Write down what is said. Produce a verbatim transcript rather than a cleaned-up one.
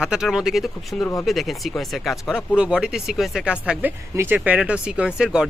হাতাটার মধ্যে কিন্তু খুব সুন্দরভাবে দেখেন সিকোয়েন্সের কাজ করা, পুরো বডিতে সিকোয়েন্সের কাজ থাকবে, নিচের প্যানেলটাও সিকোয়েন্সের।